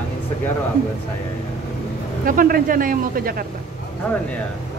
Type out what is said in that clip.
Angin segar lah buat saya ya. Kapan rencananya mau ke Jakarta? Kapan ya?